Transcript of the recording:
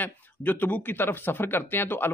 जो तबूक की तरफ सफ़र करते हैं तो।